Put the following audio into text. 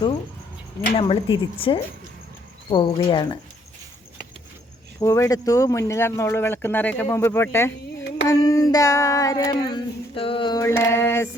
ഇനി നമ്മൾ തിരിച്ച് പോവുകയാണ്. പൂവെടുത്തു, മുന്നിൽ നടന്നോളൂ. വിളക്ക് നിറയൊക്കെ മുമ്പ് പോട്ടെ. മന്ദാരം തുളസി.